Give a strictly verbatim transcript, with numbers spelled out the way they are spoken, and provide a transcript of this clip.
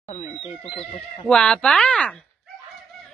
¡Guapa!